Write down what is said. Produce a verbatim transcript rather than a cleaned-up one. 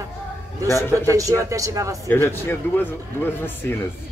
Deus te Já- já- já tinha- protegeu até chegar a vacina. Eu já tinha duas, duas vacinas.